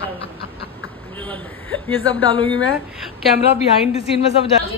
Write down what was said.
ये सब डालूंगी मैं, camera behind the scene में सब।